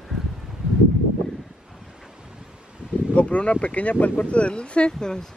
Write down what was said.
Compré una pequeña para el cuarto de él. Sí.